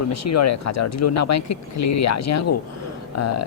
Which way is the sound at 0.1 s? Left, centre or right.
Left.